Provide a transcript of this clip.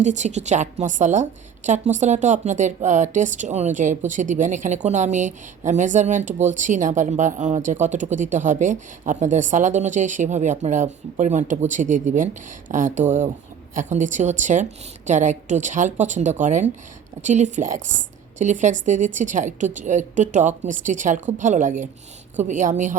দিচ্ছি একটু চাট মশলা। চাট মশলাটাও আপনাদের টেস্ট অনুযায়ী বুঝিয়ে দিবেন। এখানে কোনো আমি মেজারমেন্ট বলছি না বা যে কতটুকু দিতে হবে, আপনাদের সালাদ অনুযায়ী সেভাবে আপনারা পরিমাণটা বুঝিয়ে দিয়ে দিবেন। তো এখন দিচ্ছি হচ্ছে যারা একটু ঝাল পছন্দ করেন chilli flakes. Chilli flakes দিয়ে দিচ্ছি। একটু একটু টক মিষ্টি ঝাল খুব ভালো লাগে, খুব আমি।